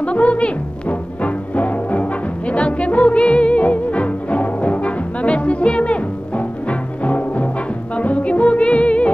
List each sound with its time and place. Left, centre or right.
0.0 s music: left